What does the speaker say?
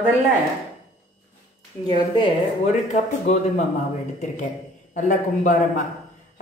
முதல்ல இங்கே வந்து 1 கப்பு கோதுமை மாவு எடுத்திருக்கேன், நல்லா கும்பாரமாக.